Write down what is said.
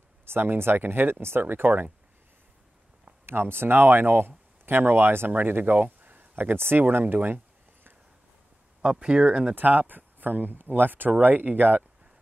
So that means I can hit it and start recording. So now I know camera-wise I'm ready to go. I can see what I'm doing. Up here in the top, from left to right, you got